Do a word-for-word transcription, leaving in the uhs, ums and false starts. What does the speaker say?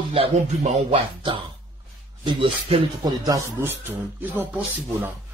Like won't bring my own wife down. Then you expect me to come and dance to those tunes? It's not possible now.